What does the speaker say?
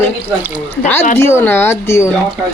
আর দিও না, আর দিও না।